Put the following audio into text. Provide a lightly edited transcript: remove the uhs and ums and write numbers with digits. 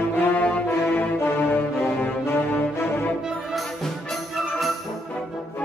(no speech)